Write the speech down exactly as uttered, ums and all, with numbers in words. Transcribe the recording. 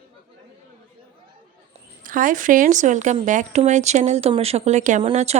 Hi friends, welcome back to my channel. তোমরা সকলে কেমন আছো?